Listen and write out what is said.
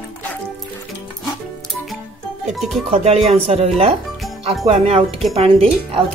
ଏତିକି ଖଦାଳିଆ ଅଂଶ ରହିଲା, ଆକୁ ଆମେ ଆଉ ଟିକେ ପାଣି ଦେଇ ଆଉ।